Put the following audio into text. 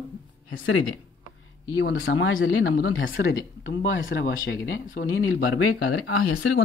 ಹೆಸರಿದೆ. ಈ ಒಂದು ಸಮಾಜದಲ್ಲಿ ನಮ್ಮದೊಂದು ಹೆಸರಿದೆ, ತುಂಬ ಹೆಸರುವಾಸಿಯಾಗಿದೆ. ಸೊ ನೀನು ಇಲ್ಲಿ ಬರಬೇಕಾದ್ರೆ ಆ ಹೆಸರಿಗೆ.